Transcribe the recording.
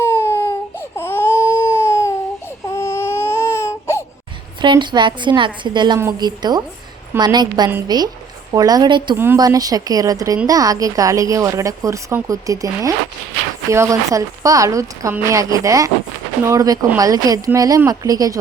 Friends, vaccine ಹಾಕ್ಸಿದ್ದೆಲ್ಲ ಮುಗೀತು, ಮನೆಗೆ ಬಂದ್ವಿ. ಒಳಗಡೆ ತುಂಬಾ ಸೆಕೆ ಇರೋದ್ರಿಂದ ಹಾಗೆ ಗಾಳಿಗೆ ಹೊರಗಡೆ ಕೂರಿಸ್ಕೊಂಡು ಕೂತಿದ್ದೀನಿ. ಇವಾಗ ಒಂದು ಸ್ವಲ್ಪ ಅಳುದು ಕಮ್ಮಿ ಆಗಿದೆ. ನೋಡಬೇಕು, ಮಲಗಿ ಎದ್ಮೇಲೆ ಮಕ್ಕಳಿಗೆ.